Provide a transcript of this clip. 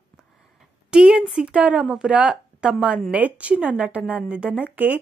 TN Sitaram ಅವರ ತಮ್ಮ ನೆಚ್ಚಿನ ನಟನ ನಿಧನಕ್ಕೆ.